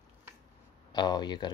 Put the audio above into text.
Oh, you gotta